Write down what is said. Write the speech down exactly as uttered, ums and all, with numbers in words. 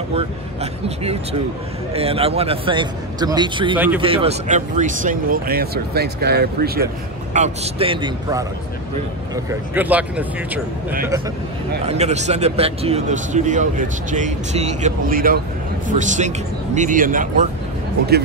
Network on YouTube. And I want to thank Dimitri, who gave us every single answer. Thanks, guy. I appreciate it. Outstanding product. Okay. Good luck in the future. Thanks. I'm going to send it back to you in the studio. It's J T Ippolito for Sync Media Network. We'll give